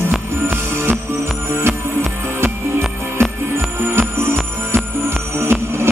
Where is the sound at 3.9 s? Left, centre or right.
Right.